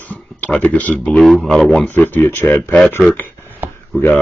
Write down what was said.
I think this is blue out of 150 at Chad Patrick. We got